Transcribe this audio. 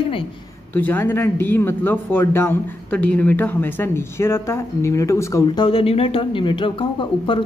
नहीं? तो जान जाना डी मतलब फॉर डाउन, तो डिनोमिनेटर हमेशा नीचे रहता है, न्यूमरेटर उसका उल्टा हो जाए, न्यूमरेटर क्या होगा ऊपर।